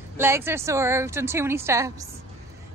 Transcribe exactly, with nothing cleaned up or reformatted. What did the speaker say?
Legs are sore, we've done too many steps.